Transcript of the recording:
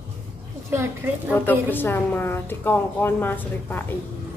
Foto bersama dikongkon Mas Ripai.